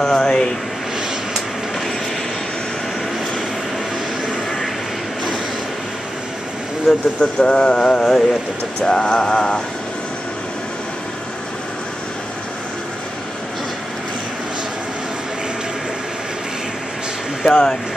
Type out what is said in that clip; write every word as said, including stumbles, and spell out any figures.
Da, da, da, da, da, da, da. Done.